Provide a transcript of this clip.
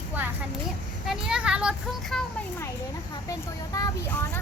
กว่าคันนี้คันนี้นะคะรถเพิ่งเข้าใหม่ ๆ เลยนะคะ เป็น Toyota Vios นะ